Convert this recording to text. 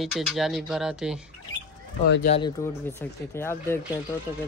नीचे जाली भरा थी और जाली टूट भी सकती थी। अब देखते हैं तोतों के।